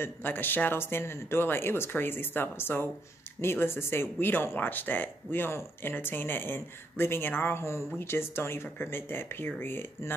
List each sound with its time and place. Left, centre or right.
0.0 s speech: left